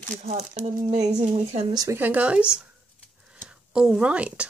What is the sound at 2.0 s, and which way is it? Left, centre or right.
Speech, right.